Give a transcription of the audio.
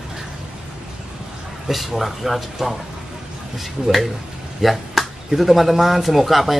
Wis ora cetha. Wis iku wae lah. Ya. Gitu teman-teman, semoga apa yang